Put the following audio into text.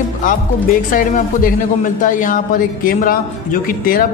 आपको back side में आपको देखने को मिलता है यहाँ पर एक कैमरा जो कि 13।